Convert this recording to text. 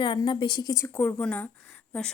রান্না বেশি কিছু করব না।